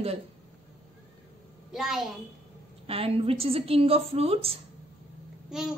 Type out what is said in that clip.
Lion. And which is the king of fruits? Mango.